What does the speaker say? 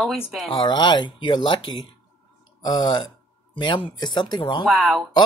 Always been. Alright, you're lucky. Ma'am, is something wrong? Wow.